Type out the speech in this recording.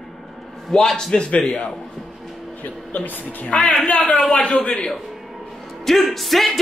Watch this video. Here, let me see the camera. I am not going to watch your video. Dude, sit